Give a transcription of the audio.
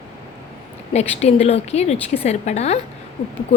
Next ఇందులోకి రుచికి సరిపడా ఉప్పు.